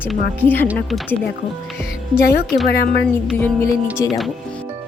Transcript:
মা কি রান্না করছে দেখো। যাই হোক, এবারে আমরা দুজন মিলে নিচে যাব।